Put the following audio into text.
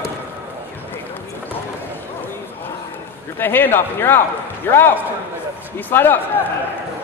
Grip that hand off and you're out. You're out. You slide up.